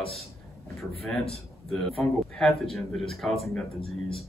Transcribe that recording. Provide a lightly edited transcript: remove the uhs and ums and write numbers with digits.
And prevent the fungal pathogen that is causing that disease.